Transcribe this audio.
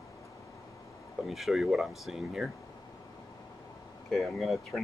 Let me show you what I'm seeing here. Okay, I'm going to turn